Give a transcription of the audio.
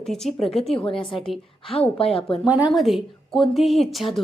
तिची प्रगती होण्यासाठी हा उपाय आपण मनामध्ये कोणतीही इच्छा.